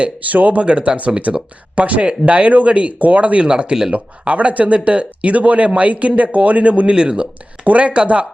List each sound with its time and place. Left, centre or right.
0.3 s speech: right
0.6 s speech: right
3.4 s speech: right
3.9 s speech: right
6.9 s speech: right
7.6 s speech: right